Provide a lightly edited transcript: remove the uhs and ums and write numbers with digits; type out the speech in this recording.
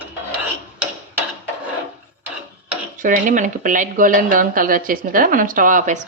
చూడండి, మనకి ఇప్పుడు light golden brown colour వచ్చేసింది కదా, మనం స్టవ్ ఆపేసుకోవాలి.